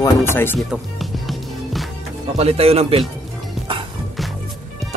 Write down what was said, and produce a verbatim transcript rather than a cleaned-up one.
Anong size nito. Papalit tayo ng belt.